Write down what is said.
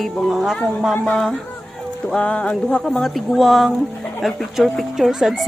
Ang akong mama, ang duha ka mga tiguang nagpicture picture sad.